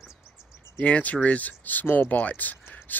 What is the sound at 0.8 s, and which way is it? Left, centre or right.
Speech, left.